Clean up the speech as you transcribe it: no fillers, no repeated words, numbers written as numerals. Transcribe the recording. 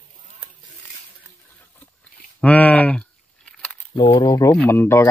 Loro, Bro, mentol.